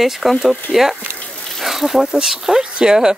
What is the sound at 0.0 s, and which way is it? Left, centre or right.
Speech, centre.